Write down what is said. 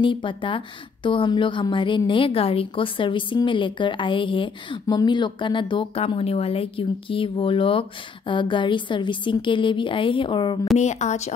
नहीं पता। तो हम लोग हमारे नए गाड़ी को सर्विसिंग में लेकर आए हैं। मम्मी लोग का ना दो काम होने वाला है, क्योंकि वो लोग गाड़ी सर्विसिंग के लिए भी आए हैं और मैं आज।